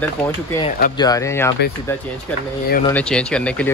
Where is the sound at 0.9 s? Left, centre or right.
Centre.